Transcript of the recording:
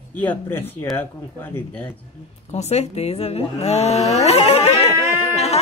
E apreciar com qualidade. Com certeza, viu?